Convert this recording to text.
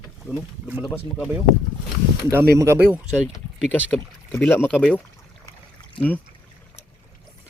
Ano, lumalabas mga kabayo. Ang dami mga kabayo sa pikas kabila mga kabayo.